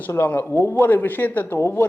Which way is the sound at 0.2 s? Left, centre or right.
Left.